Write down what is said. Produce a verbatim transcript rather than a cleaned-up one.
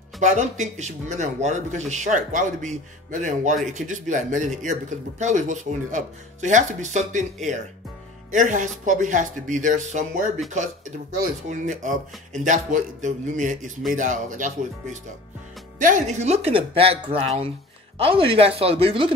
But I don't think it should be metal and water because it's a shark. Why would it be metal and water? It can just be like metal and air because the propeller is what's holding it up. So it has to be something air. Air has probably has to be there somewhere because the propeller is holding it up, and that's what the Loomian is made out of, and that's what it's based on. Then if you look in the background, I don't know if you guys saw it, but if you look in